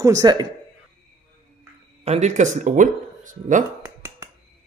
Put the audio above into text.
يكون سائل. عندي الكاس الأول، بسم الله.